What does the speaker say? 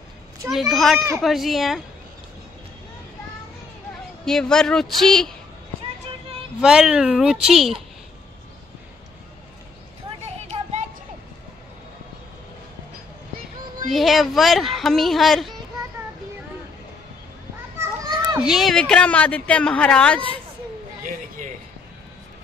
ये घाट खपर जी हैं। ये वर रुचि, ये है वर हमीहर, ये विक्रमादित्य महाराज। ये देखिए।